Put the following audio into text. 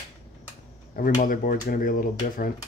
Every motherboard's going to be a little different.